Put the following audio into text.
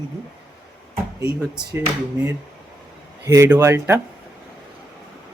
এই হচ্ছে রুমের হেড ওয়ালটা।